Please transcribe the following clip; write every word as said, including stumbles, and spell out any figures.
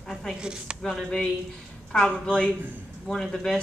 I think it's gonna be probably one of the best.